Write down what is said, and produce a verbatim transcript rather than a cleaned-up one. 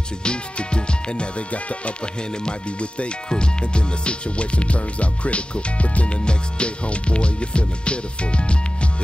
You used to do, and now they got the upper hand, it might be with they crew. And then the situation turns out critical, but then the next day, homeboy, you're feeling pitiful.